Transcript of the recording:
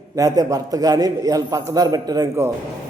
లేకపోతే భర్త కానీ వీళ్ళు పక్కదారి పెట్టారనుకో.